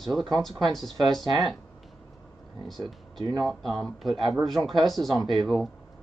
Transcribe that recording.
Saw the consequences firsthand. And he said, do not put Aboriginal curses on people.